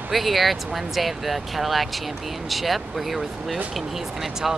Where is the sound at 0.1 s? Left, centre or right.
Centre.